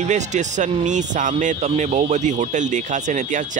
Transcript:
Railway સ્ટેશનની સામે તમને બહુ બધી હોટેલ દેખાશે ને ત્યાં.